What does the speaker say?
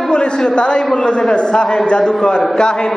বলেছিল তারাই বললো যে এটা সাহের, জাদুকর, কাহেন।